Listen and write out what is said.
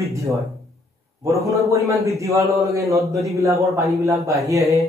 বৃদ্ধি হয়। বৰষুণৰ পৰিমাণ বৃদ্ধি হোৱাৰ লগে লগে নদ নদীবিলাকৰ পানীবিলাক বাঢ়ি আহে।